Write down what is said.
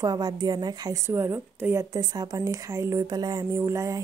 খোৱা বাদ দিয়া নাই, খাইছোঁ আৰু। তো ইয়াতে চাহ পানী খাই লৈ পেলাই আমি ওলাই।